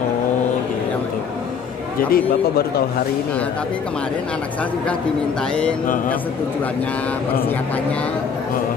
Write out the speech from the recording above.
Oh gitu. Jadi Bapak baru tahu hari ini ya? Tapi kemarin anak saya sudah dimintain kesetujuannya, persiapannya.